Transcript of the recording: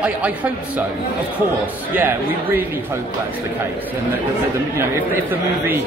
I hope so, of course. Yeah, we really hope that's the case. And that, you know, if the movie